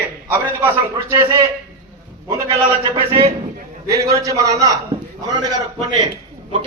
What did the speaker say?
అభివృద్ధి కోసం కృషి చేసి ముందుకెళ్లాలని చెప్పేసి దీని గురించి మన అన్న అమరన్న గారు కొన్ని ముఖ్య.